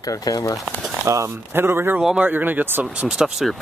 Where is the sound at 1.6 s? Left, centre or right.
Right.